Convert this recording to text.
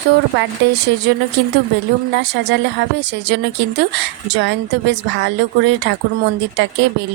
ওর birthday, সেই জন্য কিন্তু বেলুন না সাজালে হবে, সেই জন্য কিন্তু জয়ন্ত বেশ ভালো করে ঠাকুর মন্দিরটাকে বেলুন।